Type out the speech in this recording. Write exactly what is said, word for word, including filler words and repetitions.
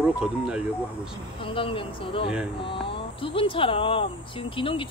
거듭나려고 하고 있습니다. 관광명소로. 예, 예. 어, 두 분처럼 지금 귀농귀.